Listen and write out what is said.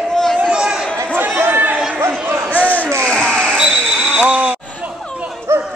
Oh.